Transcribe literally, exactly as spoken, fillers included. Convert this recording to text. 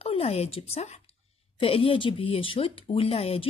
أو لا يجب، صح؟ فاليجب هي should واللا يجب.